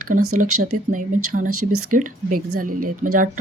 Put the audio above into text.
पटकन असं लक्षात येत नाही, पण छान असे बिस्किट बेक झालेले आहेत. म्हणजे 18.